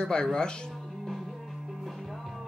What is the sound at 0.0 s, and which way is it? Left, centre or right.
Speech, centre.